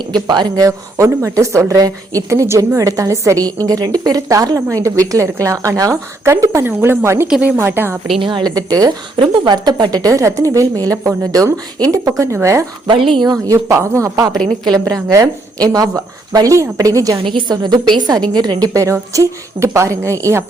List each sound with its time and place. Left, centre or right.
0.0 s a woman's voice: right
0.6 s a woman's voice: right
7.3 s a woman's voice: centre
7.5 s speech: right
8.2 s a woman's voice: right
8.5 s a woman's voice: right
9.3 s a woman's voice: right
12.9 s speech: right
13.3 s a woman's voice: right
14.3 s a woman's voice: centre
15.1 s a woman's voice: right
17.5 s a woman's voice: right
18.7 s speech: right